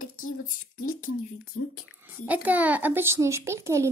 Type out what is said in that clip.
Такие вот шпильки-невидимки. Это обычные шпильки.